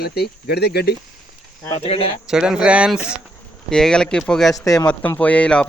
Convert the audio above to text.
గడిదే గడ్డి. చూడండి ఫ్రెండ్స్, ఈగలకి పొగేస్తే మొత్తం పోయాయి లోపల.